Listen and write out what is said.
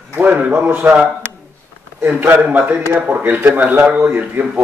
Bueno, y vamos a entrar en materia porque el tema es largo y el tiempo.